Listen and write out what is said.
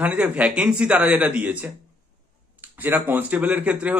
এখানে যে ভ্যাকেন্সি তারা যেটা দিয়েছে সেটা কনস্টেবলের ক্ষেত্রে।